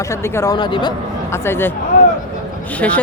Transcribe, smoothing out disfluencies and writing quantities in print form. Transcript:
বাসার দিকে রওনা দিবে। আচ্ছা, এই যে শেষে।